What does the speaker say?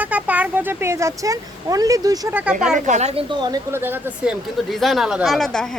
টাকা পার গজে পেয়ে যাচ্ছেন, অনলি 200 টাকা পার গজ। কালার কিন্তু অনেকগুলো দেখাচ্ছে সেম, কিন্তু ডিজাইন আলাদা আলাদা। হ্যাঁ।